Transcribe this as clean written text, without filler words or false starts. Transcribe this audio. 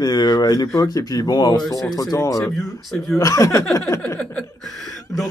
Mais à une époque, et puis bon, entre-temps. C'est vieux, c'est vieux. Donc.